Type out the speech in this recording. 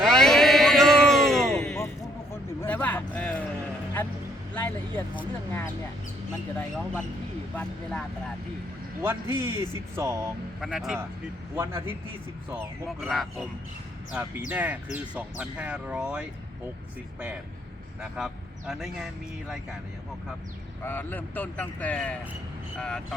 ทุกคน แต่ว่า อันรายละเอียดของเรื่องงานเนี่ย มันจะได้ก็วันที่วันเวลาสถานที่ วันที่ 12 วันอาทิตย์ วันอาทิตย์ที่ 12 มกราคม ปี๋หน้าคือ 2568 นะครับ ในงานมีรายก๋านอะหยังพ่องครับ เริ่มต้นตั้งแต่ต